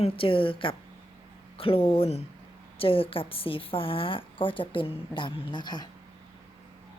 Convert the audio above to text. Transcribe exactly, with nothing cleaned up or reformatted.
เจอกับ โคลน เจอกับสีฟ้าก็จะเป็นดำนะคะ